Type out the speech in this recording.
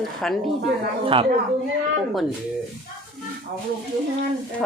ฝันดีดี ครับ ผู้คน ออกลูกอยู่เฮือน